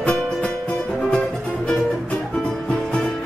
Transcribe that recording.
(no speech)